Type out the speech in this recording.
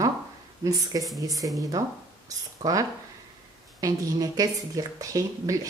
نص كاس ديال السنيده، السكر، عندي هنا كاس ديال الطحين. من.